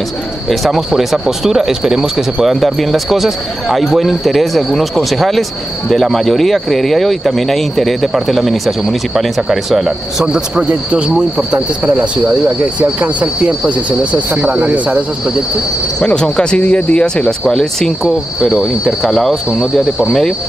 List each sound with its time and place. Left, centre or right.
0.5 s speech: centre
10.2 s speech: centre
16.1 s speech: centre
18.0 s speech: centre